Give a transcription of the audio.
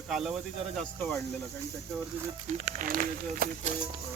कालावधी जरा जास्त वाढलेला, कारण त्याच्यावरती जे पीक आणि त्याच्यावरती ते.